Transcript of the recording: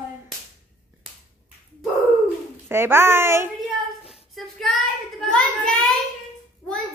Boom! Say bye. Videos. Subscribe. Hit the bell. One day.